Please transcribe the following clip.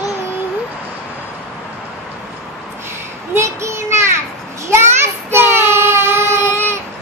Nicki Minaj, Justin.